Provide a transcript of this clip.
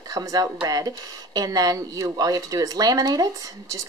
Comes out red, and then all you have to do is laminate it. Just